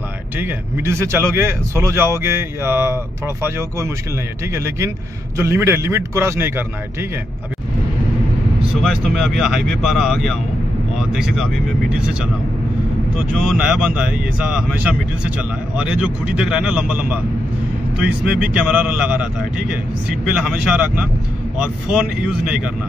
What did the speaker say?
है, ठीक है। मिडिल से चलोगे, स्लो जाओगे या थोड़ा फास्ट जाओगे, कोई मुश्किल नहीं है, ठीक है। लेकिन जो लिमिट है, लिमिट क्रॉस नहीं करना है, ठीक है। अभी सो गाइस, तो मैं अभी हाईवे पर आ गया हूँ और देख सकते हो अभी मैं मिडिल से चल रहा हूँ। तो जो नया बंदा है ये सा हमेशा मिडिल से चलना है। और ये जो खूंटी देख रहा है ना लंबा लंबा, तो इसमें भी कैमरा लगा रहता है, ठीक है। सीट बेल्ट हमेशा रखना और फ़ोन यूज़ नहीं करना।